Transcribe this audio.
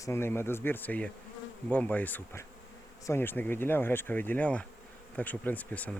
Основний медозбір — це є бомба і супер. Соняшник виділяв, гречка виділяла, так що, в принципі, все.